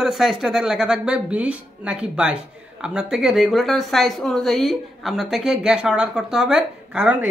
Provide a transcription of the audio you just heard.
সাইজটা লেখা থাকবে 20 নাকি 22। আপনার থেকে রেগুলেটর সাইজ অনুযায়ী আপনার থেকে গ্যাস অর্ডার করতে হবে, কারণ।